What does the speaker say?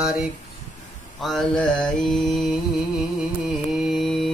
عليه.